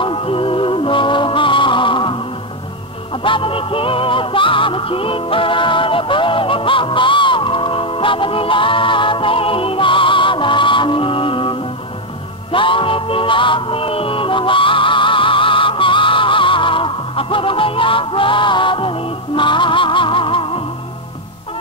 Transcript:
Do no harm. A brotherly kiss on the cheek will only bring me comfort. Brotherly love ain't all I need. So if you love me in a while, I put away your brotherly smile.